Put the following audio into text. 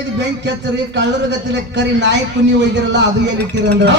ಬೆಂಕಿ ಹಚ್ಚರಿ, ಕಳ್ಳರ ಗತಿಲೆ ಕರಿ ನಾಯಿ ಕುನ್ನಿ ಒಯ್ದಿರಲ್ಲ, ಅದು ಎಲ್ಲಿಟ್ಟಿರಂದ್ರ.